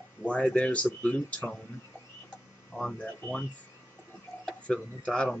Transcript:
Why there's a blue tone on that one filament, I don't